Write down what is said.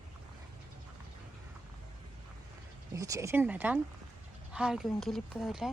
Hiç erinmeden her gün gelip böyle.